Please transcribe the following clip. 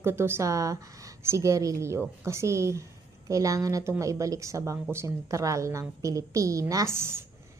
Ko to sa sigarilyo kasi kailangan na itong maibalik sa Bangko Sentral ng Pilipinas.